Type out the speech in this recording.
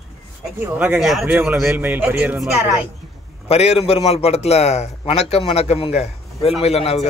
வணக்கங்க, புளியங்குளம் வேல்மயில் பரியேறும் பெருமாள். பரியேறும் பெருமாள் படத்தில் வணக்கம் வணக்கமுங்க வேல்மயில் அண்ணாவுக்கு.